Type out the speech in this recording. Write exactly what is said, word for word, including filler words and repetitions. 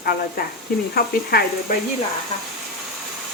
เอาละจ้ะทีนี้เข้าปิดท้ายโดยใบยี่หร่าค่ะ